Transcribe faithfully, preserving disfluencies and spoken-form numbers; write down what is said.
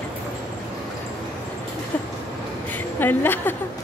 Hala.